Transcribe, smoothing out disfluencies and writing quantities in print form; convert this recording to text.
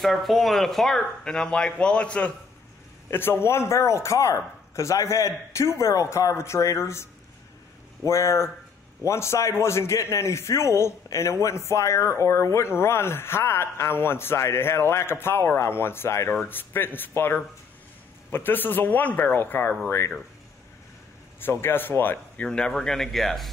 Start pulling it apart, and I'm like, well, it's a one barrel carb, because I've had two barrel carburetors where one side wasn't getting any fuel and it wouldn't fire or it wouldn't run hot on one side. It had a lack of power on one side, or it spit and sputter. But this is a one barrel carburetor. So guess what? You're never going to guess.